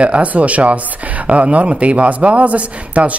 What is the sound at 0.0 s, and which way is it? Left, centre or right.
Speech, right.